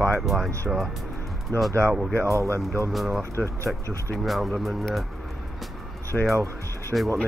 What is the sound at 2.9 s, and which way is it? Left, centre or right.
Speech, centre.